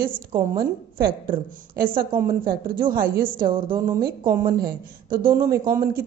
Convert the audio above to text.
Common factor, ऐसा common factor जो highest है और दोनों में कॉमन है। तो दोनों में कॉमन।